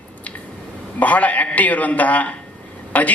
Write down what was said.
ಬಹಳ ಆಕ್ಟಿವ್ ಇರುವಂತಹ.